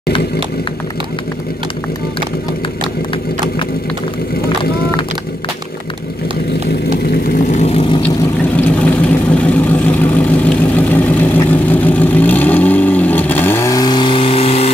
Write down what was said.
(no speech)